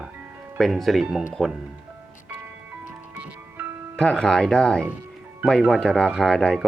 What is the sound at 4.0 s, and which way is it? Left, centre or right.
Speech, centre.